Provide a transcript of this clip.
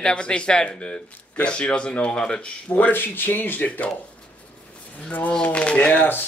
That what they said? Because she doesn't know how to. But what if she changed it though? No. Yes.